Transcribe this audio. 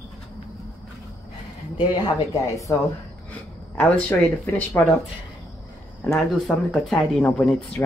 There you have it, guys. So I will show you the finished product, and I'll do some little tidying up when it's dry.